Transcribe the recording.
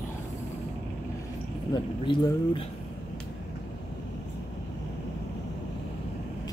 Let it reload.